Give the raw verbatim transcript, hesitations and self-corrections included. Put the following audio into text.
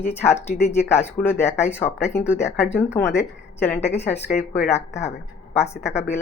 যে ছাত্রীদের যে কাজগুলো দেখাই সবটা কিন্তু দেখার জন্য তোমাদের চ্যানেলটাকে সাবস্ক্রাইব করে রাখতে হবে, পাশে থাকা বেল।